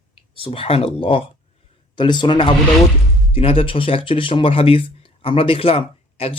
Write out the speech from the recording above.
সুবহানাল্লাহ। তাহলে সুনানে আবু দাউদ 3641 নম্বর হাদিস আমরা দেখলাম।